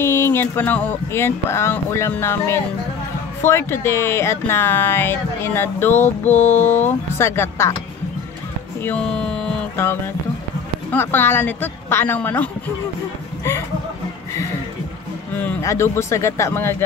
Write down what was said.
Yan po ang ulam namin for today at night in adobo sa gata. Yung tawag na to. Ang pangalan nito, paanang manok. Adobo sa gata, mga.